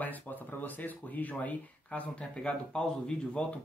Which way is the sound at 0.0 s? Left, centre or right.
Left.